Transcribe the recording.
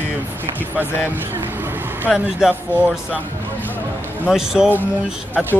Que fazemos para nos dar força. Nós somos a